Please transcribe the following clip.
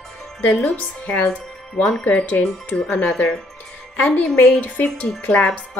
The loops held one curtain to another. Andy made 50 claps.